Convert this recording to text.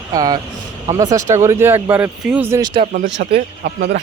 আমরা চেষ্টা করি যে একবারে ফিউজ জিনিসটা আপনাদের সাথে আপনাদের।